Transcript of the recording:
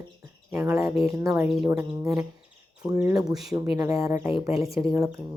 ഞങ്ങളെ വരുന്ന വഴിയിലൂടെ ഇങ്ങനെ ഫുള്ള് ബുഷും പിന്നെ വേറെ ടൈപ്പ് ഇലച്ചെടികളൊക്കെ.